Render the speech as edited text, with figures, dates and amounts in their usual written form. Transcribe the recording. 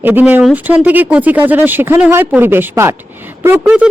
এদিনের অনুষ্ঠান থেকে কচিকাঁচারা শেখানো হয় পরিবেশ পাঠ। প্রকৃতির।